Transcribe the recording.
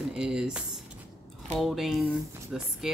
Is holding the scale.